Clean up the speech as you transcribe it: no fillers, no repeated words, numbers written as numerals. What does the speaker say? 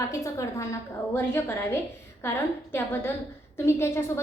बाकीचं कडधान्य वर्ज्य करावे, कारण त्याबद्दल तुम्ही त्याच्यासोबत.